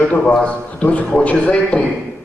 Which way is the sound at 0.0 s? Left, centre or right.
Left.